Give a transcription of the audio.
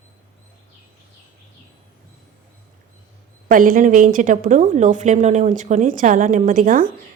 పల్లీలను వేయించేటప్పుడు లో ఫ్లేమ్లోనే ఉంచుకొని చాలా నెమ్మదిగా